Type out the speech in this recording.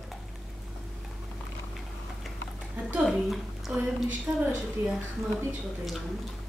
הטובי אוהב לשכב על השטיח מרבית שעות היום.